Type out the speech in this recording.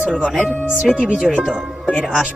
রাসূলগণের স্মৃতি বিজড়িত। এর।